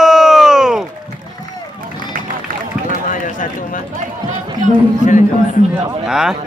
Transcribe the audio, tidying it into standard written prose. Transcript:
Hah?